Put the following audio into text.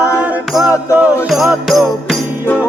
কত শত প্রিয়।